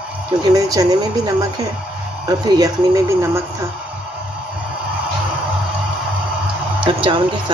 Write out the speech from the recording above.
क्योंकि मेरे चने में भी नमक है और फिर यखनी में भी नमक था। अब चावल के साथ।